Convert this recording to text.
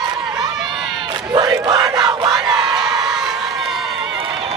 24 no.